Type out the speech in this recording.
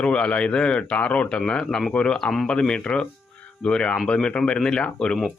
അതായത് ടാർ റോട്ടിൽ നിന്ന് നമുക്കൊരു 50 മീറ്റർ ദൂരം, 50 മീറ്ററും വരുന്നില്ല, ഒരു